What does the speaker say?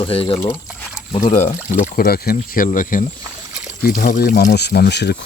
হয়ে গেল। বন্ধুরা লক্ষ্য রাখেন, খেয়াল রাখেন কিভাবে মানুষ মানুষের।